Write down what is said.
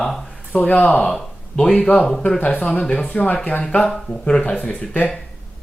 그래서 야, 너희가 목표를 달성하면 내가 수용할게 하니까 목표를 달성했을 때.